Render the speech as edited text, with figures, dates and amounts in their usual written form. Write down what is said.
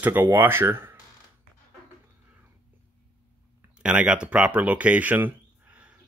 Took a washer and I got the proper location.